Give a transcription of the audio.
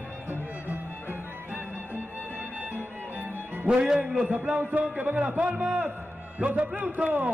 Muy bien, los aplausos, que vengan las palmas, los aplausos.